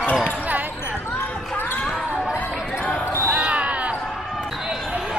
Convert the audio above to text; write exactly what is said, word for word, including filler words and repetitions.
Oh.